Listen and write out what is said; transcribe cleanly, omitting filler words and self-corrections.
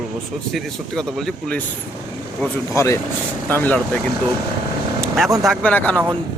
বলবো, সত্যি সত্যি কথা বলছি, পুলিশ প্রচুর ধরে তামিলনাড়ুতে, কিন্তু এখন থাকবে না, কারণ এখন।